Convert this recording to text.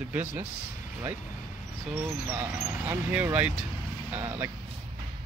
The business, right? So I'm here, right, like.